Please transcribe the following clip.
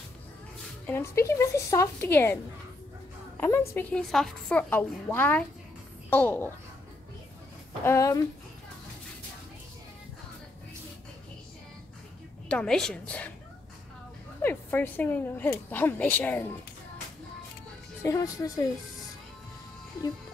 And I'm speaking really soft again. I've been speaking soft for a while. Dalmatians. The first thing I noticed, Dalmatians. See how much this is. You.